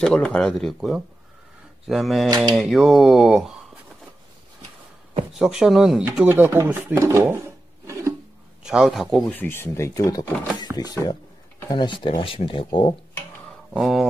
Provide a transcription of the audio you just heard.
새 걸로 갈아드렸고요. 그 다음에 요 석션은 이쪽에다 꼽을 수도 있고 좌우 다 꼽을 수 있습니다. 이쪽에다 꼽을 수도 있어요. 편하실 대로 하시면 되고.